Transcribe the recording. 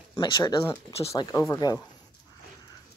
Make sure it doesn't just like overgo.